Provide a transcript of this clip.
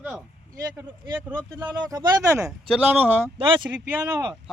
એક રોપ કેટલાનો ખબર તને? કેટલાનો? હા. 10 રૂપિયાનો હો.